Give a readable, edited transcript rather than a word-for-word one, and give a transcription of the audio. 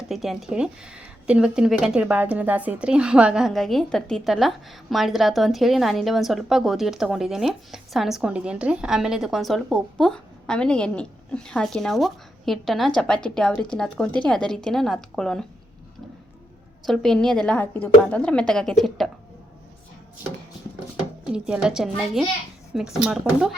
ಬರ್ತೈತಿ ಅಂಥೇಳಿ ತಿನ್ಬೇಕು ತಿನ್ಬೇಕಂತೇಳಿ ಭಾಳ ದಿನದ ಆಸೆ ಐತ್ರಿ. ಇವಾಗ ಹಾಗಾಗಿ ತತ್ತಿ ಇತ್ತಲ್ಲ, ಮಾಡಿದ್ರಾತು ಅಂಥೇಳಿ ನಾನಿಲ್ಲೇ ಒಂದು ಸ್ವಲ್ಪ ಗೋಧಿ ಹಿಟ್ಟು ತೊಗೊಂಡಿದ್ದೀನಿ, ಸಾಣಿಸ್ಕೊಂಡಿದ್ದೀನಿ ರೀ. ಆಮೇಲೆ ಇದಕ್ಕೆ ಒಂದು ಸ್ವಲ್ಪ ಉಪ್ಪು, ಆಮೇಲೆ ಎಣ್ಣೆ ಹಾಕಿ ನಾವು ಹಿಟ್ಟನ್ನು ಚಪಾತಿ ಹಿಟ್ಟು ಯಾವ ರೀತಿ ನಾದ್ಕೊತೀರಿ ಅದೇ ರೀತಿನ ನಾದ್ಕೊಳ್ಳೋಣ. ಸ್ವಲ್ಪ ಎಣ್ಣೆ ಅದೆಲ್ಲ ಹಾಕಿದಪ್ಪ ಅಂತಂದ್ರೆ ಮೆತ್ತಗಾಕೈತಿ ಹಿಟ್ಟು. ಈ ರೀತಿ ಎಲ್ಲ ಚೆನ್ನಾಗಿ ಮಿಕ್ಸ್ ಮಾಡಿಕೊಂಡು.